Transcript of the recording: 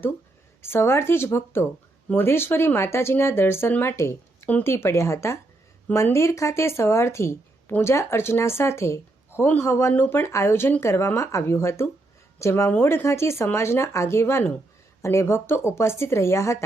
સવારથી જ ભક્તો મોઢેશ્વરી માતાજીના દર્શન માટે ઉમટી પડ્યા હતા. મંદિર ખાતે સવારથી પૂજા અર્ચના સાથે હોમ હવનનું પણ આયોજન કરવામાં આવ્યું હતું, જેમાં મોઢ ઘાંચી સમાજના આગેવાનો અને ભક્તો ઉપસ્થિત રહ્યા હતા.